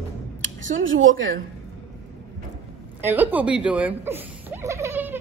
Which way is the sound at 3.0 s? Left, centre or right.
Centre.